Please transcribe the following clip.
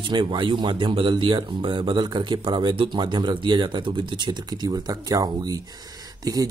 में वायु माध्यम बदल करके परावैद्युत माध्यम रख दिया जाता है तो विद्युत क्षेत्र की तीव्रता क्या होगी। देखिए।